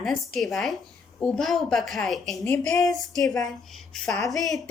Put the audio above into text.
માણસ કહેવાય, ઊભા ઊભા ખાય એને ભેંસ કહેવાય. ફાવે.